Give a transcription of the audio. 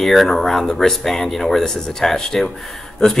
Here and around the wristband, you know, where this is attached to. Those